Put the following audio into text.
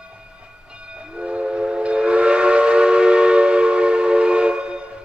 (no speech)